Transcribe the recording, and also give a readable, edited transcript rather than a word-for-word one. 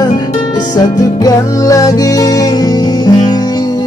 Disatukan lagi.